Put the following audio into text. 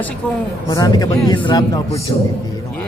Kasi kung Marami ka bang in-wrap na opportunity nung